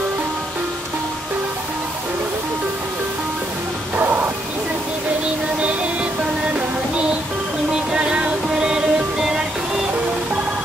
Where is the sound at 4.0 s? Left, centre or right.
Right.